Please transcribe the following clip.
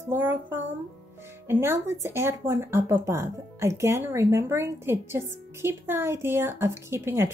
Florafoam. And now let's add one up above. Again, remembering to just keep the idea of keeping a